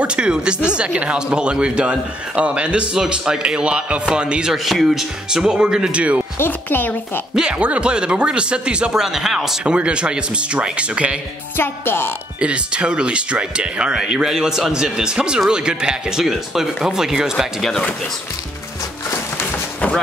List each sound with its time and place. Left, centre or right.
0.0 s speech: centre
6.3 s speech: left
7.3 s speech: centre
11.5 s speech: left
12.4 s speech: centre
17.6 s speech: centre